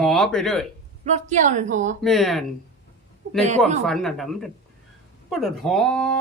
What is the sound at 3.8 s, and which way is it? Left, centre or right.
Speech, centre.